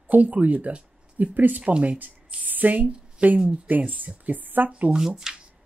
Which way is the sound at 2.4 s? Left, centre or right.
Right.